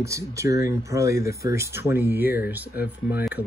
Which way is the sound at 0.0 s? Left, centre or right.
Centre.